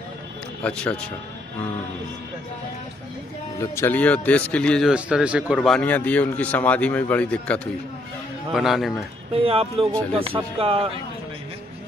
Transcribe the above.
अच्छा अच्छा। मतलब चलिए, देश के लिए जो इस तरह से कुर्बानियां दी उनकी समाधि में भी बड़ी दिक्कत हुई बनाने में। नहीं, आप लोगों का सबका।